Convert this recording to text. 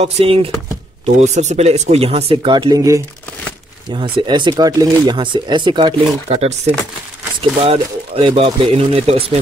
Boxing. तो सबसे पहले इसको यहाँ से काट लेंगे, यहाँ से ऐसे काट लेंगे, यहाँ से ऐसे काट लेंगे कटर से। इसके बाद अरे बाप रे, इन्होंने तो इसमें